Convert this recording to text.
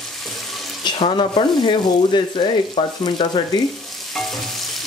छान आपण हे होऊ द्यायचं आहे एक 5 मिनिटासाठी.